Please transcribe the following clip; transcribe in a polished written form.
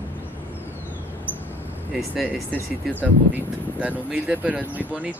Este sitio tan bonito, tan humilde, pero es muy bonito.